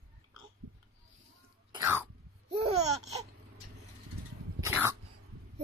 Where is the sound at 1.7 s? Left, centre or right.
Centre.